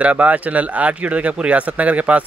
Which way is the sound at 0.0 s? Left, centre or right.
Right.